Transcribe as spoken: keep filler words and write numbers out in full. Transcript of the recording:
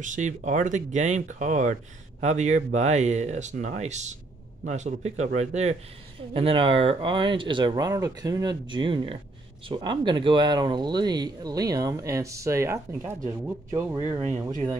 Received Art of the Game card, Javier Baez. Nice. Nice little pickup right there. Mm-hmm. And then our orange is a Ronald Acuna Junior So I'm gonna go out on a limb and say I think I just whooped your rear end. What do you think?